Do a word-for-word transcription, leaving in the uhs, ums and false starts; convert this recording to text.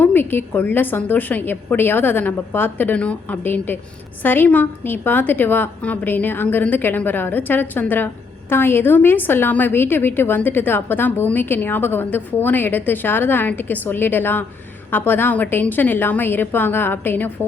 பூமிக்கு கொள்ள சந்தோஷம், எப்படியாவது அதை நம்ம பார்த்துடணும் அப்படின்ட்டு. சரிம்மா நீ பார்த்துட்டு வா அப்படின்னு அங்கேருந்து கிளம்புறாரு சரத்சந்திரா. தான் எதுவுமே சொல்லாமல் வீட்டை விட்டு வந்துட்டுது. அப்போ தான் பூமிக்கு ஞாபகம் வந்து ஃபோனை எடுத்து சாரதா ஆண்டிக்கு சொல்லிடலாம், அப்போ தான் அவங்க டென்ஷன் இல்லாமல் இருப்பாங்க அப்படின்னு. ஃபோன்.